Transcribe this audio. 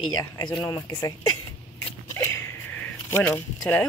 Y ya, eso es lo más que sé. Bueno, será de